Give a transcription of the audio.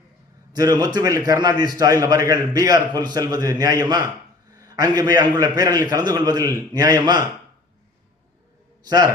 திரு முத்துவேல் கருணாநிதி ஸ்டாலின் அவர்கள் பீகார் போல் செல்வது நியாயமா? அங்கு போய் அங்குள்ள பேரணியில் கலந்து கொள்வதில் நியாயமா சார்?